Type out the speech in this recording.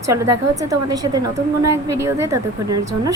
চলো দেখা হচ্ছে তোমাদের সাথে নতুন কোনো এক ভিডিওতে, ততক্ষণের জন্য।